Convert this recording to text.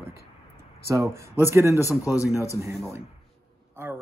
So let's get into some closing notes and handling. All